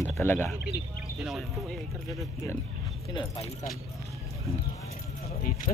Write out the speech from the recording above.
Talaga. Yan.